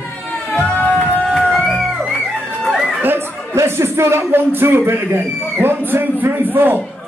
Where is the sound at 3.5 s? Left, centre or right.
Right.